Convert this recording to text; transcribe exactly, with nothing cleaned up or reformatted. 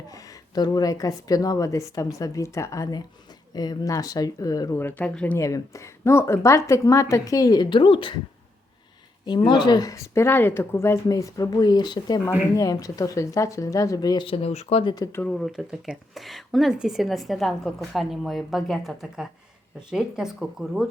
То рура якась пінова десь там забита, а не е, наша е, рура. Так że nie wiem. Ну, Бартик ма такий друт, і може спіралі таку візьме і спробує ще тим, але не wiem, чи то щось да, чи не да, щоб ще не ушкодити ту руру, то таке. У нас дійсно на сніданку, кохані мої, багета така житня з кукурудзою.